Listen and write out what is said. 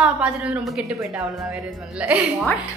பார்த்துட்டு வந்து ரொம்ப கெட்டு போயிட்டா, அவ்வளோதான், வேறு எதுவும் இல்லை. வாட்?